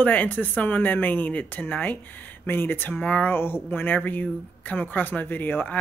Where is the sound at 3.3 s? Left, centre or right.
Left.